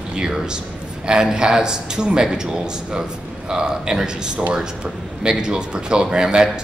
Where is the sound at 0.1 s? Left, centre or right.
Centre.